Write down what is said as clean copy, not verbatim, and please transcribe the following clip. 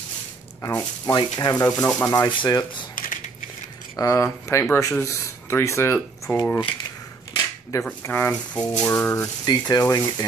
I don't like having to open up my knife sets. Paintbrushes, 3 set for different kind for detailing.